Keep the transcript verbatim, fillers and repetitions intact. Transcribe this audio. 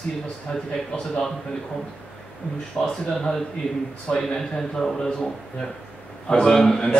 Was halt direkt aus der Datenquelle kommt. Und du sparst dir dann halt eben zwei Event-Handler oder so. Ja. Also ein, ein